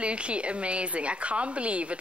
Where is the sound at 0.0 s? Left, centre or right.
Right.